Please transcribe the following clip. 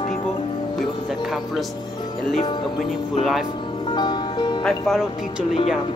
People build their confidence and live a meaningful life. I follow Teacher Liyam.